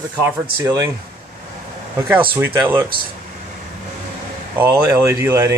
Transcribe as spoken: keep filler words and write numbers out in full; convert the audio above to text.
The coffered ceiling. Look how sweet that looks. All L E D lighting.